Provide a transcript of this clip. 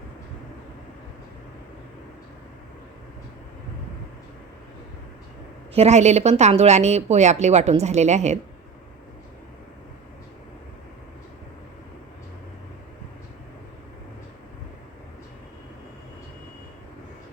हे राहिलेले पण तांदूळ आणि पोहे आपले वाटून झालेले आहेत.